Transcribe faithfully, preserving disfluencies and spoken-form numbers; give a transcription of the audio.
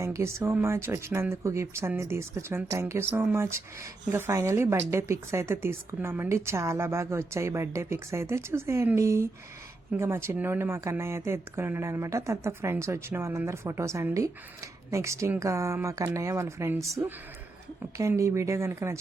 Thank you so much వచ్చినందుకు, gifts అన్నీ తీసుకొచ్చినందుకు thank you so much. ఇంకా finally birthday pics అయితే తీసుకున్నామండి. చాలా బాగా వచ్చాయి బర్త్డే పిక్స్ అయితే, చూసేయండి. ఇంకా మా చిన్నోడిని మా కన్నయ్య అయితే ఎత్తుకుని ఉన్నాడు అనమాట. తర్వాత ఫ్రెండ్స్ వచ్చిన వాళ్ళందరి ఫొటోస్ అండి. నెక్స్ట్ ఇంకా మా కన్నయ్య వాళ్ళ ఫ్రెండ్స్. ఓకే అండి, ఈ వీడియో కనుక నచ్చి.